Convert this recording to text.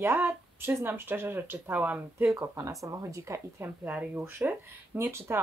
Ja przyznam szczerze, że czytałam tylko Pana Samochodzika i Templariuszy. Nie czytałam